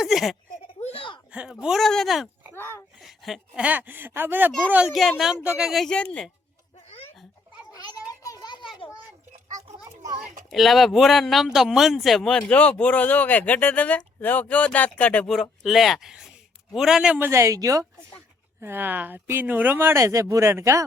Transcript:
છે? ભૂરો છે નામ? હે, આ બધા ભૂરો જ ગયા, નામ તો કઈ હશે જ ને. એટલે હવે ભૂરા નામ તો મન છે, મન. જો ભૂરો, જો કઈ ઘટે તમે જો કેવો દાંત કાઢે ભૂરો. લે, ભૂરાને મજા આવી ગયો. હા, પીનું રમાડે છે ભૂરાને કા.